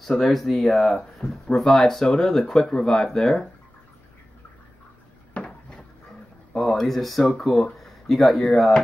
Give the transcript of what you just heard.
So there's the Revive soda, the QuikRevive there. Oh, these are so cool. You got your